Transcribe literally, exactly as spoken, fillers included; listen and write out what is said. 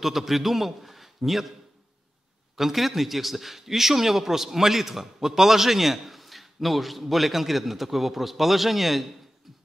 Кто-то придумал? Нет. Конкретные тексты. Еще у меня вопрос. Молитва. Вот положение, ну, более конкретно такой вопрос. Положение.